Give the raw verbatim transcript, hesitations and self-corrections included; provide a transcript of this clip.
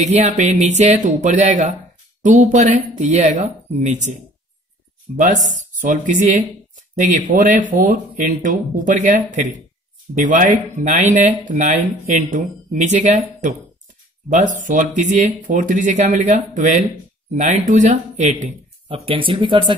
देखिए यहाँ पे नीचे है तो ऊपर जाएगा, टू ऊपर है तो ये आएगा नीचे। बस सॉल्व कीजिए। देखिए फोर है, फोर इंटू ऊपर क्या है three, divide nine है तो नाइन इंटू नीचे क्या है टू। बस सॉल्व कीजिए, फोर थ्री से क्या मिलेगा twelve, nine to जा एटीन। अब कैंसिल भी कर सकते।